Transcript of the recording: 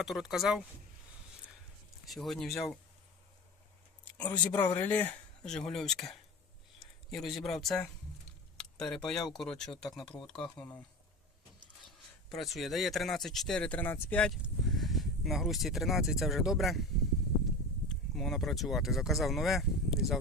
Отказав. Сьогодні взяв, розібрав реле Жигульовське і розібрав це, перепаяв, коротше, отак на проводках воно працює. Дає 13,4, 13,5. Нагрузці 13, це вже добре. Можна працювати. Заказав нове, десь завтра.